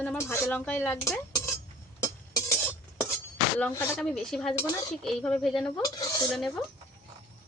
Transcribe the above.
আমার ভাজা লঙ্কাই লাগবে। লঙ্কাটাকে আমি বেশি ভাজবো না, ঠিক এইভাবে ভেজে নেবো, তুলে নেব।